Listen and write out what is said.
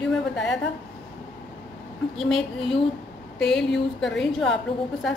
में बताया था कि मैं तेल यूज़ कर रही हूँ जो आप लोगों के साथ।